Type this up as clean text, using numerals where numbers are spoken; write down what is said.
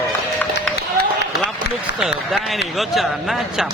รับลูกเสิร์ฟได้นี่ก็จะน่าจับ